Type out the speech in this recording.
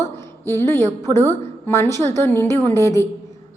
ఇల్లు ఎప్పుడూ మనుషులతో నిండి ఉండేది.